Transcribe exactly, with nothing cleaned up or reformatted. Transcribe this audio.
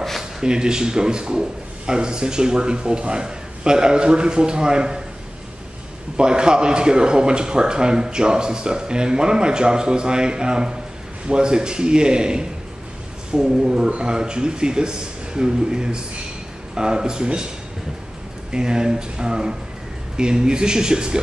In addition to going to school. I was essentially working full-time. But I was working full-time by cobbling together a whole bunch of part-time jobs and stuff. And one of my jobs was I um, was a T A for uh, Julie Phoebus, who is a bassoonist, and um, in musicianship skills.